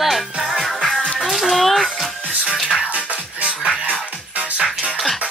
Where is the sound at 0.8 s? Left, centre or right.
Left.